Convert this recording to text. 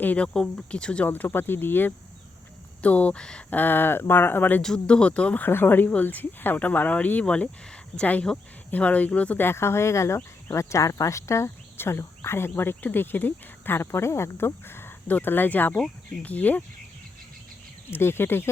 এইরকম কিছু যন্ত্রপাতি দিয়ে তো মানে যুদ্ধ হতো, মারামারি বলছি, হ্যাঁ ওটা মারামারিই বলে। যাই হোক, এবার ওইগুলো তো দেখা হয়ে গেল। এবার চারপাশটা চলো আর একবার একটু দেখে নিই, তারপরে একদম দোতলায় যাব, গিয়ে দেখে টেখে।